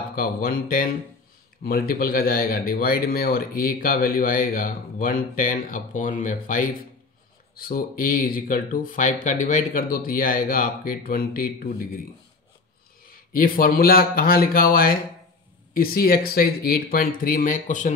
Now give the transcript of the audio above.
आपका 110, मल्टीपल का जाएगा डिवाइड में और ए का वैल्यू आएगा 110 अपॉन में 5। So A is equal to 5 का डिवाइड कर दो तो ये आएगा आपके 22 डिग्री। ये फॉर्मूला कहाँ लिखा हुआ है? इसी एक्सरसाइज 8.3 में क्वेश्चन।